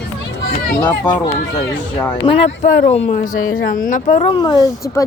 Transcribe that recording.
На паром заїжджаємо. Ми на паром заїжджаємо. На паром, типа.